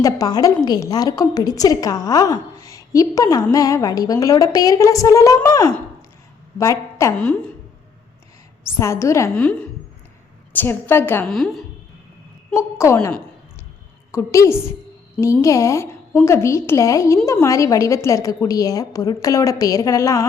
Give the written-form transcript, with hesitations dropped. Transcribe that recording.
இந்த பாடல் உங்கள் எல்லாருக்கும் பிடிச்சிருக்கா? இப்போ நாம் வடிவங்களோட பெயர்களை சொல்லலாமா? வட்டம், சதுரம், செவ்வகம், முக்கோணம். குட்டீஸ், நீங்கள் உங்கள் வீட்டில் இந்த மாதிரி வடிவத்தில் இருக்கக்கூடிய பொருட்களோட பெயர்களெல்லாம்